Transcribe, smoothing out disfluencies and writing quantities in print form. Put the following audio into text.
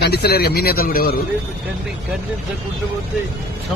ఖండిస్తలేరు మీ నేతలు కూడా ఎవరు? ఖండించకుండా పోతే.